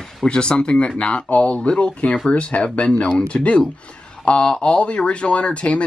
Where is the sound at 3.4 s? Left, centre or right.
Left.